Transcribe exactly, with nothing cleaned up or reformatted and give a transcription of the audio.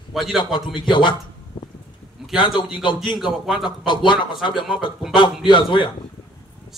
Kwa ajili ya kuwatumikia watu. Mkianza ujinga ujinga wa kuanza kubaguana kwa sababu ya mambo ya kipumbavu mlioyazoea.